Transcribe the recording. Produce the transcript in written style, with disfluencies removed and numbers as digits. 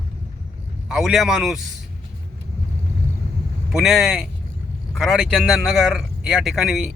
आवल्या माणूस पुणे खराडी चंदन नगर या ठिकाणी.